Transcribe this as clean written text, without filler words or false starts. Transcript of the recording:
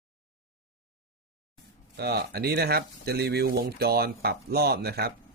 ก็อันนี้นะครับจะรีวิววงจรปรับรอบนะครับ